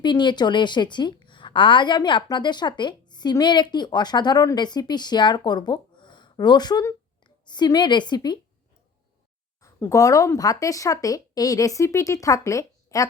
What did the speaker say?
নিয়ে চলে এসেছি। আজ আমি আপনাদের সাথে সিমের একটি অসাধারণ রেসিপি শেয়ার করব, রসুন সিমের রেসিপি। গরম ভাতের সাথে এই রেসিপিটি থাকলে এক